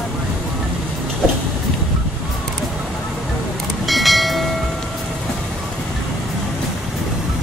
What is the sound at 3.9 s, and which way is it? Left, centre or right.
Train, centre.